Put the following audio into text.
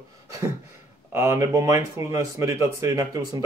A nebo mindfulness meditaci, na kterou jsem